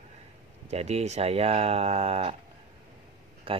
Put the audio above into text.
Jadi saya